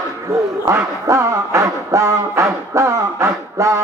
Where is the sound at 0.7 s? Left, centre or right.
Right.